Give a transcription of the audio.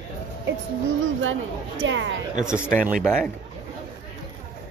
It's Lululemon, Dad. It's a Stanley bag.